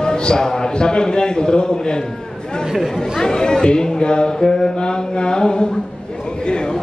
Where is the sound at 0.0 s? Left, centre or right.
Left.